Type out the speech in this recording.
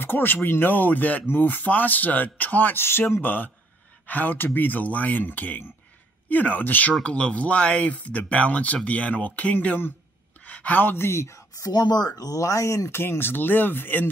Of course, we know that Mufasa taught Simba how to be the Lion King. You know, the circle of life, the balance of the animal kingdom, how the former Lion Kings live in